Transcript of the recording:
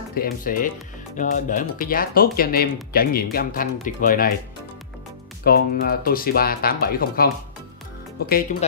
Thì em sẽ để một cái giá tốt cho anh em trải nghiệm cái âm thanh tuyệt vời này. Con Toshiba 8700. Ok, chúng ta.